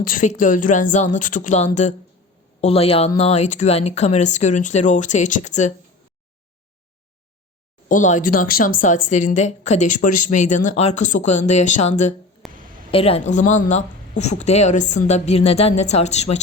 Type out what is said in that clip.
Tüfekle öldüren zanlı tutuklandı. Olay anına ait güvenlik kamerası görüntüleri ortaya çıktı. Olay dün akşam saatlerinde Kadeş Barış Meydanı arka sokağında yaşandı. Eren Ilıman'la Ufuk D arasında bir nedenle tartışma